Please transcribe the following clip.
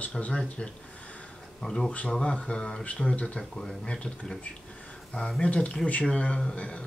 Сказать в двух словах, что это такое, метод ключ. Метод ключ.